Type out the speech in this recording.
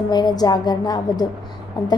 జాగరణ అవ్వదు. అంత.